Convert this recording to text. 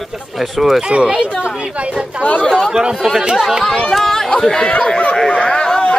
È suo, è suo. Ancora un pochetin soto.